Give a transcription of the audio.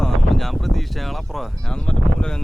ഞാൻ പ്രതീക്ഷകളപ്പുറം ഞാൻ മറ്റേ മൂലകങ്ങൾ.